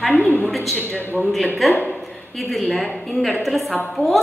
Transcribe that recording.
பண்ணி முடிச்சுட்டு உங்களுக்கு இதில் இந்த இடத்துல சப்போஸ்